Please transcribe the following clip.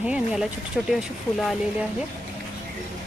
आणि याला छोटे छोटे अशी फुलं आलेले आहेत.